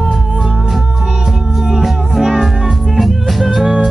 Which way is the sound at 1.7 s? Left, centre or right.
Centre.